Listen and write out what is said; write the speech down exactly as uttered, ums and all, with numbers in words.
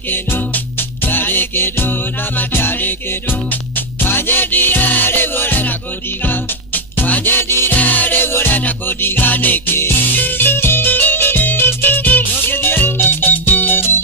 Kĩndũ ndarĩ kĩndũ na matiarĩ kĩndũ. Wanyendire rĩu ũrenda kũndiga, wanyendire rĩu ũrenda kũndiga nĩkĩ? Ndũngĩthiĩ.